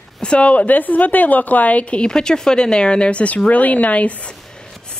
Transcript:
So this is what they look like. You put your foot in there and there's this really nice